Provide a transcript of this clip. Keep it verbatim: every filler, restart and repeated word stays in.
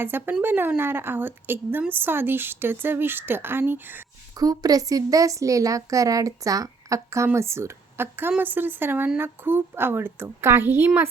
आज आपण बनवणार आहोत एकदम स्वादिष्ट, चविष्ट आणि खूप प्रसिद्ध असलेला कराडचा अख्खा मसूर. अख्खा मसूर सर्वांना खूप आवडतो. काहीही.